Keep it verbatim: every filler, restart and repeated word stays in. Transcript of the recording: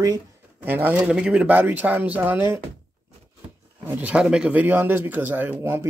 And I, let me give you the battery times on it. I just had to make a video on this because I want people.